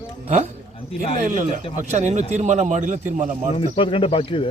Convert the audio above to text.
ಹಾಂ, ಇಲ್ಲ ಇಲ್ಲ ಇಲ್ಲ, ಪಕ್ಷ ಇನ್ನೂ ತೀರ್ಮಾನ ಮಾಡಿಲ್ಲ, ತೀರ್ಮಾನ ಮಾಡ್ತಾರೆ. 20 ಗಂಟೆ ಬಾಕಿ ಇದೆ.